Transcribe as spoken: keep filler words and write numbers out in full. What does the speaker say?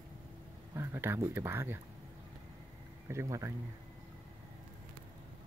À, cá trà bự cho bá kìa. Cái trước mặt anh.